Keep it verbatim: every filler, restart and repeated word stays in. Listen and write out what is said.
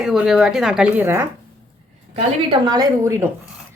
இது ஒரு வாட்டி நான் கழுவிடுறேன். கழுவிட்டோம்னாலே இது ஊறிடும்.